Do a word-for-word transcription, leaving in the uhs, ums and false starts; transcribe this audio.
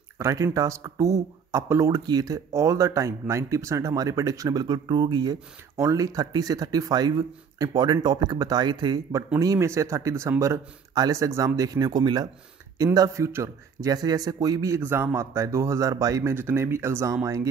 Writing task to upload किए थे। All the time ninety percent हमारी प्रेडिक्शन बिल्कुल ट्रू गई है। ओनली थर्टी से thirty five important topic बताए थे, बट उन्हीं में से थर्टी दिसंबर आईएलटीएस एग्जाम देखने को मिला। In the future जैसे जैसे कोई भी एग्ज़ाम आता है, दो हज़ार बाईस में जितने भी एग्ज़ाम आएंगे।